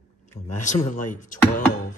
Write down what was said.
Maximum like 12.